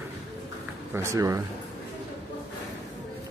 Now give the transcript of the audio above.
Спасибо.